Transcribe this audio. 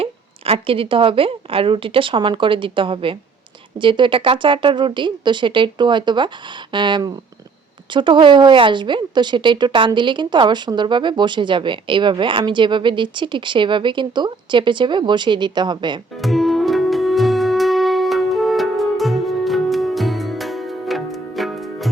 আটকে দিতে হবে আর রুটিটা সমান করে দিতে হবে। যেহেতু এটা কাঁচা আটার রুটি, তো সেটা একটু হয়তোবা ছোট হয়ে হয়ে আসবে, তো সেটা একটু টান দিলে কিন্তু আবার সুন্দরভাবে বসে যাবে। এইভাবে আমি যেভাবে দিচ্ছি ঠিক সেইভাবে কিন্তু চেপে চেপে বসিয়ে দিতে হবে।